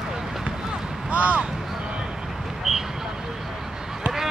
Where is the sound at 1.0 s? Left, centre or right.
Right.